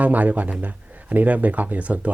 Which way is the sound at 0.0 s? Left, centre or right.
Right.